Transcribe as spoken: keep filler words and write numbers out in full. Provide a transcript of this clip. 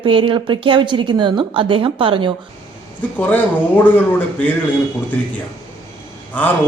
പേരുകൾ പ്രഖ്യാപിച്ചിരിക്കുന്നതെന്നും അദ്ദേഹം പറഞ്ഞു. ഇത് കുറേ റോഡുകളുടെ പേരുകൾ ഇങ്ങനെ കൊടുത്തിരിക്കുകയാണ്. ആ.